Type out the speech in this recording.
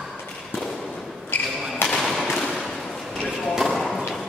Never mind.